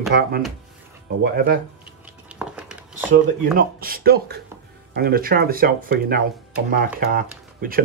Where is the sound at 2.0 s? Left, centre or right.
Centre.